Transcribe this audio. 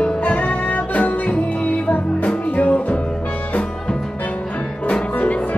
I believe I'm yours.